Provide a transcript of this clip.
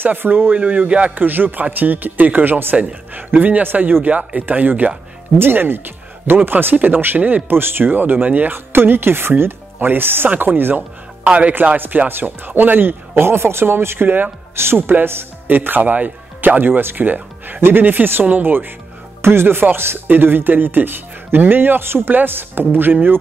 Flow est le yoga que je pratique et que j'enseigne. Le Vinyasa Yoga est un yoga dynamique dont le principe est d'enchaîner les postures de manière tonique et fluide en les synchronisant avec la respiration. On allie renforcement musculaire, souplesse et travail cardiovasculaire. Les bénéfices sont nombreux. Plus de force et de vitalité, une meilleure souplesse pour bouger mieux.